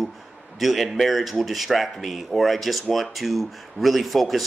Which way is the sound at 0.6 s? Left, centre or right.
Centre.